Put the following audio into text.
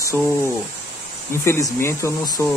Infelizmente, eu não sou